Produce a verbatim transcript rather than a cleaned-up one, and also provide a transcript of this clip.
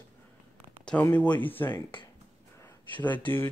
Tell me what you think. Should I do